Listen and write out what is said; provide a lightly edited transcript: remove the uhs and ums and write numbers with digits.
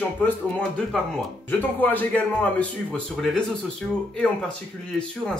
J'en poste au moins 2 par mois. Je t'encourage également à me suivre sur les réseaux sociaux et en particulier sur